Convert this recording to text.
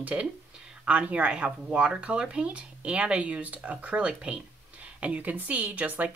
On here I have watercolor paint and I used acrylic paint. And you can see, just like